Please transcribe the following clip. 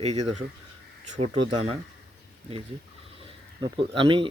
এই যে দর্শক, ছোট দানা, এই যে আমি।